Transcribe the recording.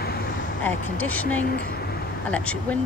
Air conditioning, electric window.